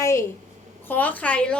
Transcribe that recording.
ขอไข่